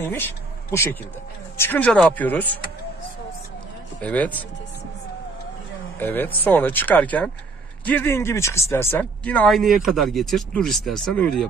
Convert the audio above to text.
Neymiş? Bu şekilde. Evet. Çıkınca ne yapıyoruz? Sol sinyal. Evet. Vitesimizi 1'e alıyoruz. Evet. Sonra çıkarken girdiğin gibi çık istersen. Yine aynaya kadar getir. Dur istersen öyle yap.